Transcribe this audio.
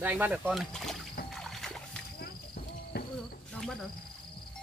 Đây anh bắt được con này. Ui, đâu mất rồi.